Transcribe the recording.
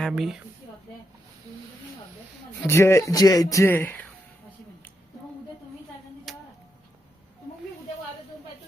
आम्ही. जय जय जय.